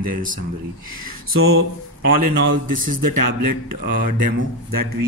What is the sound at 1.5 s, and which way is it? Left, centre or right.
Speech, right.